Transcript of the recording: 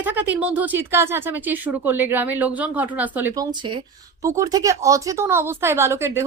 থাকা তিন বন্ধু চিৎকার চেঁচামেচি শুরু করলে গ্রামের লোকজন ঘটনাস্থলে পৌঁছে পুকুর থেকে অচেতন অবস্থায় বালকের দেহ।